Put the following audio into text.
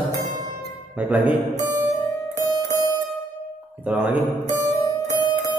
Baik lagi. Kita ulang lagi.